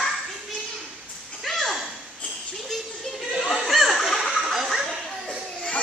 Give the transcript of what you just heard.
Beep, beep. Good. Beep, beep. Good. Over.